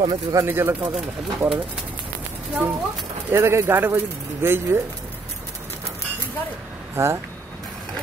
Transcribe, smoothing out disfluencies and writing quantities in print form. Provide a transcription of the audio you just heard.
আমি তুমি নিজের লোক আমাকে ভাবি করবে। এ দেখে গাড়ি বলছি বেচবে। হ্যাঁ।